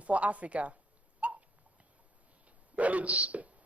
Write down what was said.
For Africa? Well, it's